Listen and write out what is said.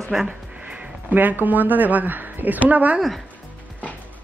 Vean, vean cómo anda de vaga. Es una vaga.